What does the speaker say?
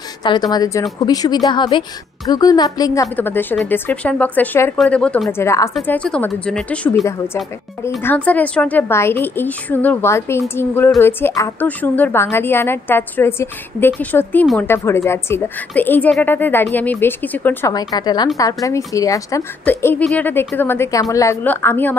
তাহলে তোমাদের জন্য খুবই সুবিধা হবে। Google map link আমি তোমাদের সাথে ডিসক্রিপশন বক্সে শেয়ার করে দেবো, তোমরা যারা আসতে চাইছো তোমাদের জন্য এটা সুবিধা হয়ে যাবে। আর এই ধামসা রেস্টুরেন্টের বাইরে এই সুন্দর ওয়াল পেন্টিংগুলো রয়েছে, এত সুন্দর বাঙালিয়ানার টাচ রয়েছে, দেখে সত্যিই মনটা ভরে যাচ্ছিল। তো এই জায়গাটাতে দাঁড়িয়ে আমি বেশ কিছুক্ষণ সময় কাটালাম, তারপরে আমি ফিরে আসলাম। তো এই ভিডিওটা দেখতে তোমাদের কেমন লাগলো? আমি আমার